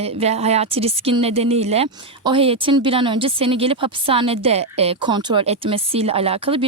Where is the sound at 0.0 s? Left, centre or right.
Centre.